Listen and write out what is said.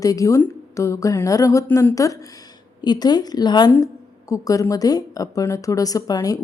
घेऊन तो घालणार आहोत. नंतर इथे लहान कुकरमध्ये आपण थोडंसं पाणी.